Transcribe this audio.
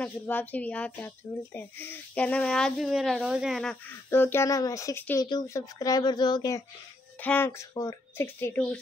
फिर वापसी भी आके आपसे मिलते हैं। क्या नाम है, आज भी मेरा रोज़ है ना, तो क्या नाम है 62 सब्सक्राइबर्स हो गए। Thanks for 62।